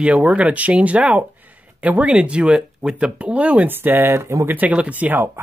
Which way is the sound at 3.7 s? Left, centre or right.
Right.